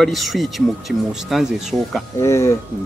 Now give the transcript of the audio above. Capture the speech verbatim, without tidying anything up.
Wali switch mu, mu stanza esooka. Eh.